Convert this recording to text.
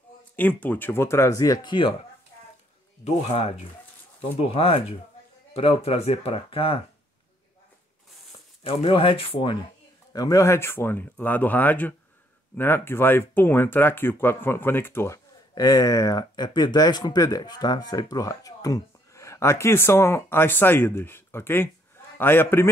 Input, eu vou trazer aqui, ó, do rádio. Então, do rádio, para eu trazer para cá, é o meu headphone. É o meu headphone lá do rádio, né? Que vai, pum, entrar aqui o conector. É P10 com P10, tá? Isso aí pro rádio. Tum. Aqui são as saídas, ok? Aí a primeira.